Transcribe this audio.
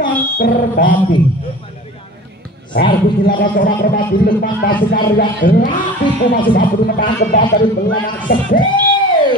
Perbati. Servis dilakukan seorang Perbati Lukman Basukarya. Lagi masih mampu menahan kembali dari belakang.